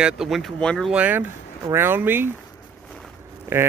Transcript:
At the Winter Wonderland around me.